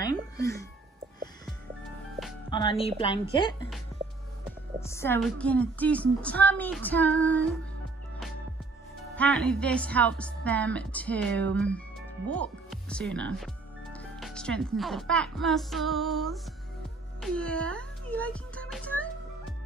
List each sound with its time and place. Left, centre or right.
0.4 s a woman's voice: centre
2.5 s a woman's voice: centre
4.7 s a woman's voice: centre
9.1 s a woman's voice: centre
17.2 s music: centre